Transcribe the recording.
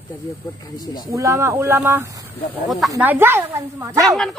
Dia kuat kali sih. Ulama-ulama otak dajjal kalian semua. Jangan.